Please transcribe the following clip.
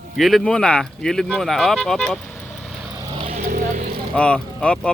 Gilid muna, gilid muna. Up, up, up. Oh, up, up.